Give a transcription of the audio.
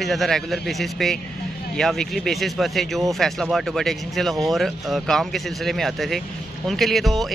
ज़्यादा regular basis पे या वीकली बेसिस पर थे, जो फैसलाबाद टोबा टेक सिंह से लाहौर काम के सिलसिले में आते थे, उनके लिए तो।